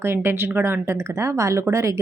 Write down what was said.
Intention కూడా ఉంటుంది కదా, వాళ్ళు కూడా.